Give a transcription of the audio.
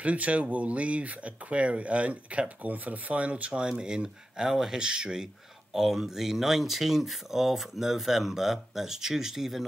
Pluto will leave Capricorn for the final time in our history on the 19th of November. That's Tuesday the